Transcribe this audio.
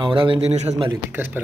Ahora venden esas maleticas para